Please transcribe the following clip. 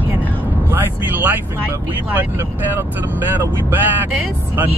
You know. Life be lifing, but we putting the pedal to the metal. We back. This